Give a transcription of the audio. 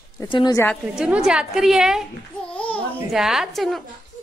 चुन्नू जात करिए, चुन्नू जात करिए, जा चुन्नू।